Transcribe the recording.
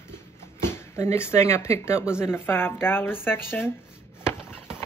The next thing I picked up was in the $5 section.